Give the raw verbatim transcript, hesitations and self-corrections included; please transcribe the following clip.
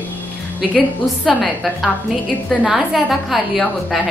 लेकिन उस समय तक आपने इतना ज्यादा खा लिया होता है।